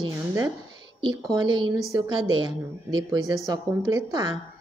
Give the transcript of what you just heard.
Agenda e cole aí no seu caderno. Depois é só completar.